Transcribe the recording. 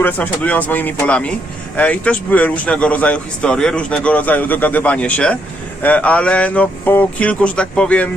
Które sąsiadują z moimi polami. I też były różnego rodzaju historie, różnego rodzaju dogadywanie się, ale no po kilku, że tak powiem,